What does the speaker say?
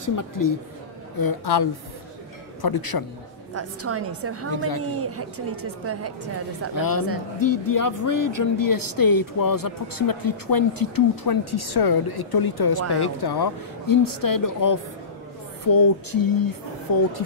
Approximately half production. That's tiny. So how many hectolitres per hectare does that represent? The average on the estate was approximately 22, 23 hectolitres per hectare, instead of 40, 45.